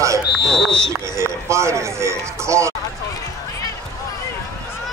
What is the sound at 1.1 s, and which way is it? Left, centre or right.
Speech, right.